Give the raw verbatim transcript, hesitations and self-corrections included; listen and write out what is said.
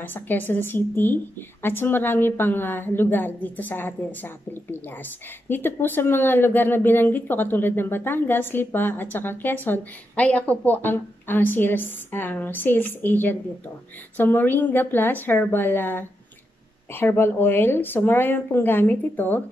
Sa Quezon City at sa marami pang uh, lugar dito sa atin sa Pilipinas. Dito po sa mga lugar na binanggit ko katulad ng Batangas, Lipa at saka Quezon ay ako po ang, ang sales, ang sales agent dito. So Moringa Plus Herbal uh, Herbal Oil. So marami pong gamit ito.